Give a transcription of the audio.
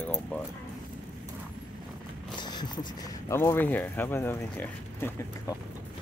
Big old butt. I'm over here. How about over here? Here you go.